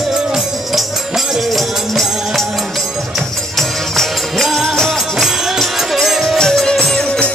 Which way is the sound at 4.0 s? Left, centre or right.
Centre.